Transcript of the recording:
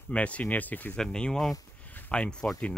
मैं senior citizen नहीं हुआ हूँ, I am 49।